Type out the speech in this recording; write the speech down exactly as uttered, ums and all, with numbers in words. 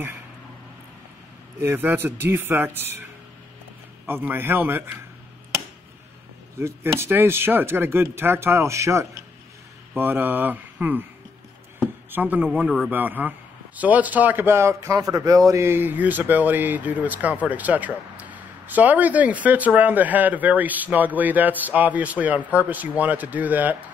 If that's a defect of my helmet. It, it stays shut. It's got a good tactile shut. But, uh, hmm. Something to wonder about, huh? So let's talk about comfortability, usability due to its comfort, et cetera. So everything fits around the head very snugly. That's obviously on purpose. You want it to do that.